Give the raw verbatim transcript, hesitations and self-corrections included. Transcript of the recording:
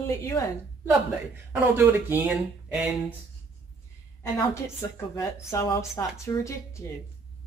Let you in. Lovely. And I'll do it again and... And I'll get sick of it, so I'll start to reject you.